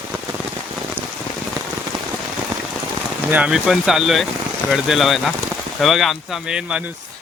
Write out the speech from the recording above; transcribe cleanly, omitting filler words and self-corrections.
आणि आम्ही पण चाललोय गडदे लावायला. हे बघा आमचा मेन माणूस.